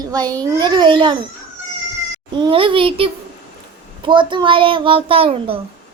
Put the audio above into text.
ഭയങ്കര വെയിലാണ്. നിങ്ങൾ വീട്ടിൽ പോത്തുമാരെ വളർത്താറുണ്ടോ?